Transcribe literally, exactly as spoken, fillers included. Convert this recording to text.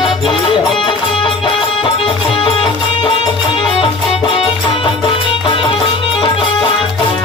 हम।